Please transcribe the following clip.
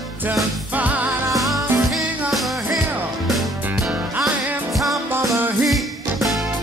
To fight, I'm king of the hill. I am top of the heap.